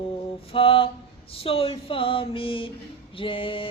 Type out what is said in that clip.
Fa, sol, fa, mi, re.